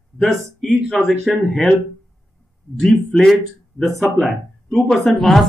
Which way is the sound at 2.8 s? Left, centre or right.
Centre.